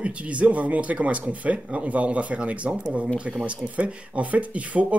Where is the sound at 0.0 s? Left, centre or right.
Right.